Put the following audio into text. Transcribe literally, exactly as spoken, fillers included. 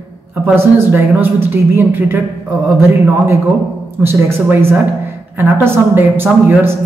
A person is diagnosed with T B and treated uh, very long ago, Mister X Y Z, and after some day, some years,